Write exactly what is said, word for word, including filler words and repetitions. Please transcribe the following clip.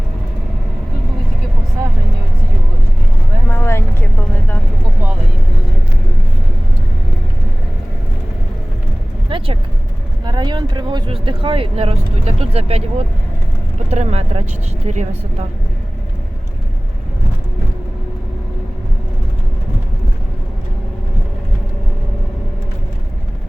Тут були тільки посаджені оці йолочки. Маленькі були, так. Да. Покопали їх. Знаєш, як на район привозю, здихають, не ростуть, а тут за п'ять років по три метри чи чотири висота.